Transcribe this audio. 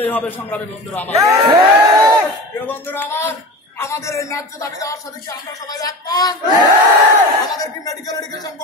হবে সংগ্রামী বন্ধুরা আমার, প্রিয় বন্ধুরা আমার, আমাদের এই ন্যায্য দাবি দেওয়ার সাথে কি আমরা সবাই একমত? আমাদের কি মেডিকেল এডুকেশন?